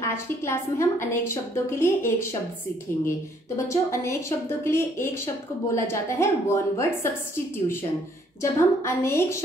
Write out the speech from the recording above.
आज की क्लास में हम अनेक शब्दों के लिए एक शब्द सीखेंगे। तो बच्चों, अनेक शब्दों के लिए एक शब्द को बोला जाता है one word substitution. जब हम अनेक